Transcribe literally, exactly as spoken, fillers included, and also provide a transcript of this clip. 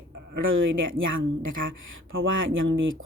เลยเนี่ยยังนะคะ เพราะว่ายังมี